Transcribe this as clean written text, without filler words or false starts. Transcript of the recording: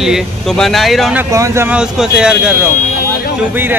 लिए तो बना ही रहा हूँ ना, कौन सा मैं उसको शेयर कर रहा हूँ, चुप ही रह।